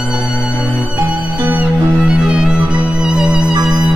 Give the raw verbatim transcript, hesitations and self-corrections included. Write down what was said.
(no speech)